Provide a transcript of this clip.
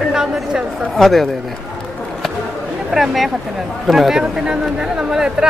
ഉണ്ടാകുന്ന ഒരു അതെ അതെ അതെ. പ്രമേഹത്തിനെന്ന് പറഞ്ഞാൽ നമ്മൾ എത്ര